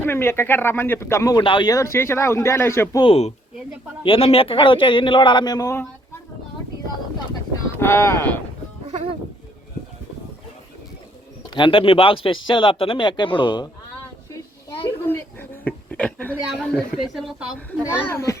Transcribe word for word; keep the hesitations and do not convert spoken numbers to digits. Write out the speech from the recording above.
మేము మీ ఎక్కడ రమ్మని చెప్పి గమ్ముగా ఉండవు. ఏదో ఒకటి చేసేదా ఉందా లేదా చెప్పు. ఏం చెప్పాలా? ఏందో మీ ఎక్కడ వచ్చేది ఏం నిలబడాలా మేము? ఆ. అంటే మీ బాగా స్పెషల్ తప్పుతుంది మీ అక్క ఇప్పుడు. స్పెషల్ గా తాగుతుంది.